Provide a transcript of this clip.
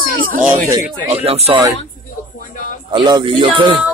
Oh, okay. Okay, I'm sorry. I love you. You okay?